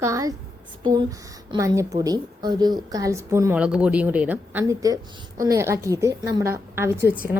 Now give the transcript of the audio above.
1/4 spoon മഞ്ഞൾപ്പൊടിയും ഒരു 1/4 spoon മുളക് പൊടിയും കൂടി ഇടും. എന്നിട്ട് ഒന്ന് ഇളക്കിയിട്ട് നമ്മുടെ അവിച്ച് വെച്ചിരിക്കുന്ന